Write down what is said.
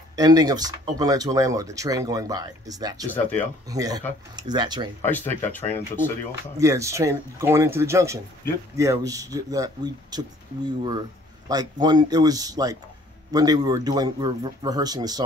Ending of Open Letter to a Landlord, the train going by, is that train. Is that the L? Yeah. Okay. Is that train. I used to take that train into the city all the time. Yeah, it's train going into the junction. Yep. Yeah, it was that we took, we were like one, it was like one day we were rehearsing the song.